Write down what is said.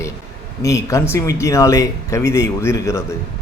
நீ கண் சிமிட்டினாலே கவிதை உதிர்கிறது.